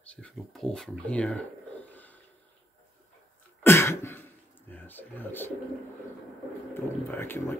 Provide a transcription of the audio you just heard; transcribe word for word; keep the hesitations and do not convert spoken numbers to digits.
See if it'll pull from here. Yeah, see how it's building vacuum like